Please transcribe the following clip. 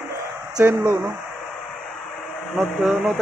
Chain low, no? Not.